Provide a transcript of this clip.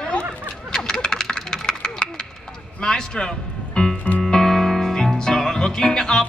Maestro. Things are looking up.